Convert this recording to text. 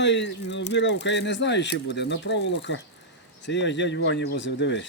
Ну, вірьовка я не знаю, чи буде, але проволока. Це я дядь Вані возив, дивись.